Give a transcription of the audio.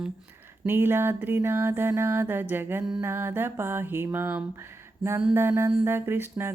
నీలాద్రినాథనాథ జగన్నాథ పాహి మాం. నందనంద కృష్ణ.